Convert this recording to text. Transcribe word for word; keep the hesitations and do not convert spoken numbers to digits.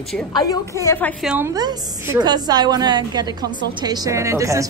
Are you okay if I film this? Sure. Because I want to get a consultation and this Okay. is